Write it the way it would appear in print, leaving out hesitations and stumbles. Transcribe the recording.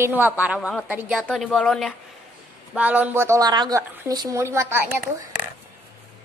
Wah, parah banget tadi jatuh nih balonnya. Balon buat olahraga. Ini si Muli matanya tuh.